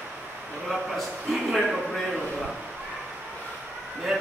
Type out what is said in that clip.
Oaralap pas, kapwurehiong oaralap.